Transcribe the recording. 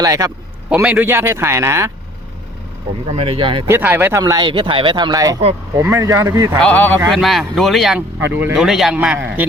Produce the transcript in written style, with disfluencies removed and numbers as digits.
อะไรครับ ผมไม่อนุญาตให้ถ่ายนะ ผมก็ไม่ได้อนุญาตให้ พี่ถ่ายไว้ทำอะไร พี่ถ่ายไว้ทำอะไร ก็ผมไม่อนุญาตให้พี่ถ่าย เอาคืนมา ดูหรือยัง เอาดูแล้ว ดูหรือยังมาที